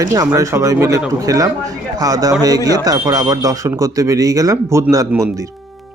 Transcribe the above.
আমরা সবাই মিলে একটু খেলাম, খাওয়া দাওয়া হয়ে গিয়ে তারপর আবার দর্শন করতে বেরিয়ে গেলাম ভূতনাথ মন্দির।